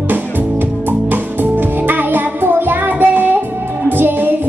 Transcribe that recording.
A ja pojadę gdzie.